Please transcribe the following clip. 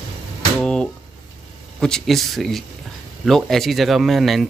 तो कुछ इस लोग ऐसी जगह में।